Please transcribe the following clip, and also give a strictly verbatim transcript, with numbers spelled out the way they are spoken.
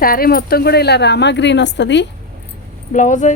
శారీ మొత్తం కూడా ఇలా రామా గ్రీన్ వస్తుంది. బ్లౌజ్.